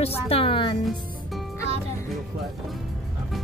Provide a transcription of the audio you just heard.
Rustan's.